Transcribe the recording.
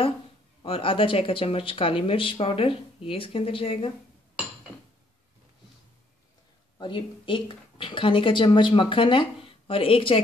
और आधा चाय का चम्मच काली मिर्च पाउडर ये इसके अंदर जाएगा। और ये 1 खाने का चम्मच मक्खन है और 1 चाय।